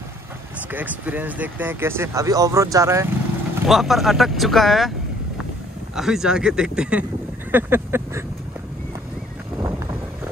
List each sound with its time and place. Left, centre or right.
0.7 s speech: centre
5.9 s speech: centre